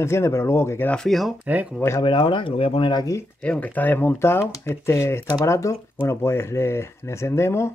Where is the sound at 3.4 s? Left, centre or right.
Left.